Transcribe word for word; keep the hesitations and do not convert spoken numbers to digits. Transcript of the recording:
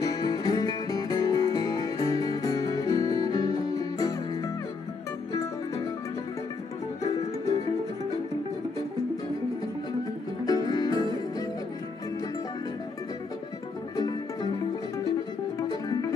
(no speech)